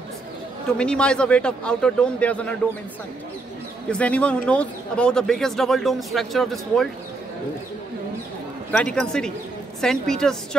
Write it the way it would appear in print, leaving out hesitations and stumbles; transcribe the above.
To minimize the weight of outer dome, there's another dome inside. Is there anyone who knows about the biggest double dome structure of this world? Vatican City. St. Peter's Church.